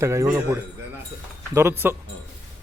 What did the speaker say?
का योगा पुढे दररोजचं.